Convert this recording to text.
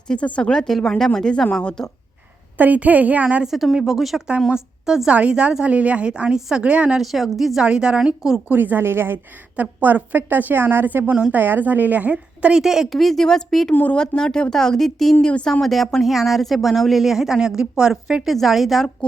जास्तीचं सगळं तेल भांड्यामध्ये जमा होतं. तर इथे हे अनारसे तुम्ही बघू शकता, मस्त जाळीदार झालेले आहेत आणि सगळे अनारसे अगदी जाळीदार आणि कुरकुरीत झालेले आहेत. तर परफेक्ट असे अनारसे बनवून तयार झालेले आहेत. तर इथे 21 दिवस पीठ मुरवत न ठेवता अगदी 3 दिवसामध्ये आपण हे अनारसे बनवलेले आहेत आणि अगदी परफेक्ट जाळीदार.